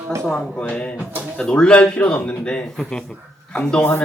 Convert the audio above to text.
사소한 거에 그러니까 놀랄 필요는 없는데 감동하면.